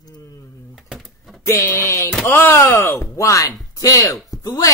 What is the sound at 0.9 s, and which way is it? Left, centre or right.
Typewriter, centre.